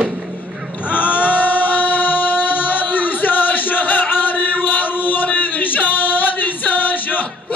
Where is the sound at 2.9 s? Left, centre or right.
Left.